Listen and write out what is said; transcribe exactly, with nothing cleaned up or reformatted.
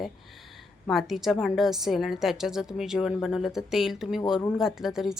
मातीचं भांडं असेल आणि त्याच्यात जर तुम्ही जेवण बनवलं तर तेल तुम्ही वरून घातलं तरी.